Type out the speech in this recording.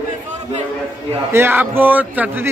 ये आपको चटनी।